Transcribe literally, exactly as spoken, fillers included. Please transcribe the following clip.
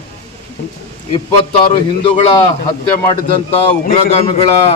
ಇಪ್ಪತ್ತಾರು ಹಿಂದೂಗಳ ಹತ್ಯೆ ಮಾಡಿದಂಥ ಉಗ್ರಗಾಮಿಗಳ.